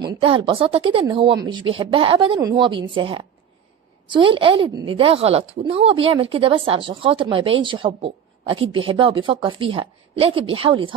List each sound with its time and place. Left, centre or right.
0.0 s a woman's voice: right